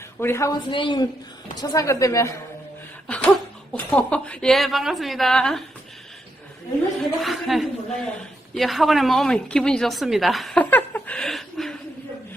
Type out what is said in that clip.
우리 학원 선생님 초상권 때문에. 예, 반갑습니다. 얼마나 잘 바꾸시는지 몰라요. 예, 학원에만 오면 기분이 좋습니다.